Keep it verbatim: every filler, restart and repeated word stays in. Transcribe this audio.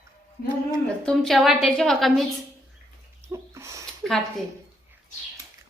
तर तुमच्या वाट्याची हो का मीच खाते.